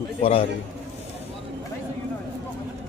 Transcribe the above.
சூப்பராக இருக்குது.